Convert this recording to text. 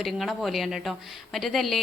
ഒരുങ്ങണ പോലെയാണ് കേട്ടോ. മറ്റേതല്ലേ.